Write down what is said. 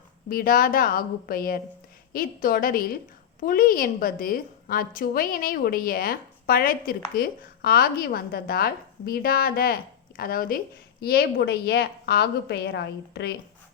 விடாத ஆகுபெயர். இத்தொடரில் புளி என்பது அச்சுவையினை உடைய பழத்திற்கு ஆகி வந்ததால் விடாத, அதாவது ஏபுடைய ஆகுபெயராயிற்று.